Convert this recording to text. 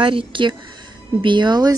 Шарики белый.